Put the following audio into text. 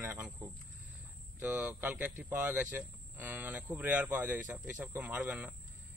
এখন খুব। তো কালকে একটি পাওয়া গেছে, মানে খুব রেয়ার পাওয়া যায় এই সাপ। এই সাপ কেউ মারবেন না।